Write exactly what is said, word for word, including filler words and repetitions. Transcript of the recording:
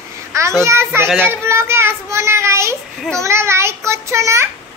আমি আর সাইকেল ব্লগে আসবো না গাইস, তোমরা লাইক করছো না।